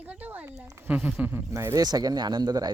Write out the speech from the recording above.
नाही रे, सगळ्यांनी आनंदात राहायचं.